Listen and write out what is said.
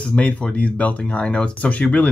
Is made for these belting high notes, so she really